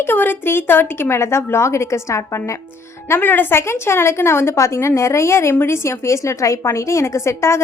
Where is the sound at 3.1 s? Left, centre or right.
Left.